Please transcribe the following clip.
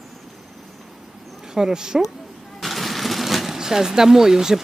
Хорошо. Сейчас домой уже.